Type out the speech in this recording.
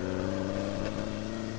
(no speech)